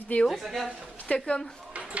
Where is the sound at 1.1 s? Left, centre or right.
Centre.